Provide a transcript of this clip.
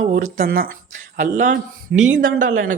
ஒருத்தன் தான். அல்லாஹ் நீ தாண்டா அல்லாஹ் எனக்கு.